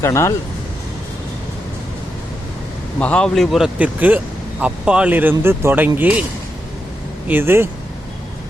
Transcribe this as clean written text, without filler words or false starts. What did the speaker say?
Canal மகாபலிபுரத்திற்கு அப்பாலிருந்து தொடங்கி இது.